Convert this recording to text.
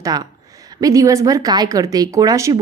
मी दिवसभर काय करते, कोणाशी.